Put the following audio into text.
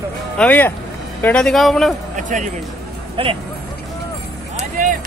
हाँ भैया पेड़ा दिखाओ अपना। अच्छा जी भैया, अरे।